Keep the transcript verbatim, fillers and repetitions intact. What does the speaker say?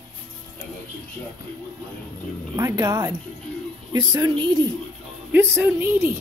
And that's exactly what Ram fifteen My God. can do. You're so needy. You're so needy.